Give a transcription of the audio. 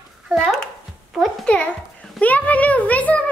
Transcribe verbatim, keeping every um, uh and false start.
Hello? What the? We have a new visitor.